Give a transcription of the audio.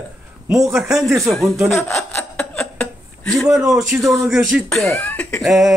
儲からないんですよ、本当に。自分は指導の業師って、